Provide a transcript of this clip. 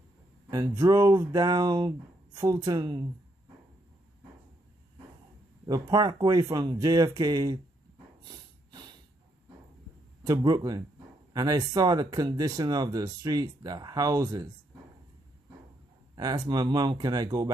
And drove down Fulton, the Parkway from JFK to Brooklyn. And I saw the condition of the streets, the houses. I asked my mom, can I go back?